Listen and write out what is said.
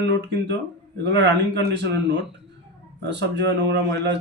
Note কিন্তু এগুলো running কন্ডিশনের নোট, সব জায়গায় নোংরা ময়লা।